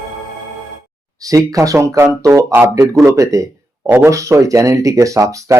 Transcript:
শিক্ষা সংক্রান্ত আপডেটগুলো পেতে অবশ্যই চ্যানেলটিকে সাবস্ক্রাইব।